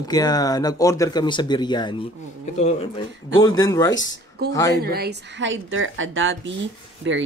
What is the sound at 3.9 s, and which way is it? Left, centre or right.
Speech, left.